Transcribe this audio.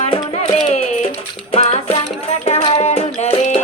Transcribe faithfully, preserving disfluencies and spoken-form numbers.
అనునవే మా సంకటహరణునవే.